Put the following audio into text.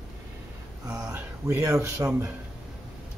We have some